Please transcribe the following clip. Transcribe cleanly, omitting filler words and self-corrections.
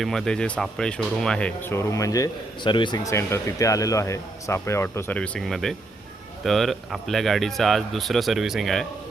मध्ये जे सापळे शोरूम आहे, शोरूम म्हणजे सर्व्हिसिंग सेंटर, तिथे आलेलो आहे सापळे ऑटो सर्व्हिसिंगमध्ये. तर आपल्या गाडीचं आज दुसरं सर्व्हिसिंग आहे.